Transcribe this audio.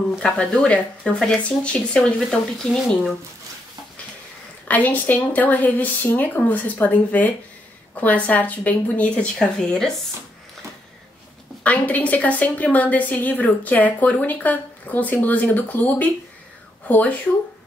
capa dura, não faria sentido ser um livro tão pequenininho. A gente tem então a revistinha, como vocês podem ver, com essa arte bem bonita de caveiras. A Intrínseca sempre manda esse livro, que é cor única, com o símbolozinho do clube, roxo.